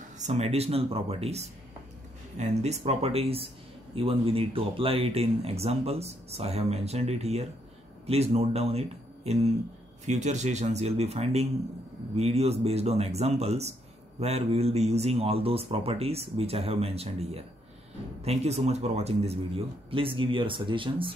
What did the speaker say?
Some additional properties, and these properties even we need to apply it in examples, so I have mentioned it here. Please note down it. In future sessions you will be finding videos based on examples where we will be using all those properties which I have mentioned here. Thank you so much for watching this video. Please give your suggestions.